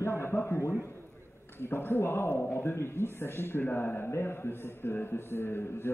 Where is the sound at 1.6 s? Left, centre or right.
Left.